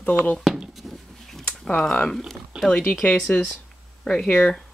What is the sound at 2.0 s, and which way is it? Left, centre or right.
Speech, centre.